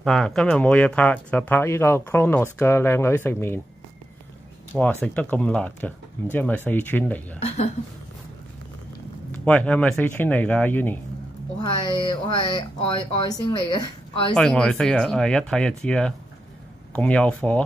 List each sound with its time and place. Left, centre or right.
0.0 s speech: centre
4.7 s speech: centre
7.3 s speech: left
9.3 s speech: centre
12.1 s speech: centre
14.3 s speech: centre